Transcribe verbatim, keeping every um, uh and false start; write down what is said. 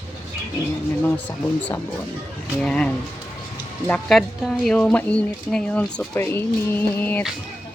Ayan, may mga sabon-sabon. Ayan. Lakad tayo. Mainit ngayon. Super init.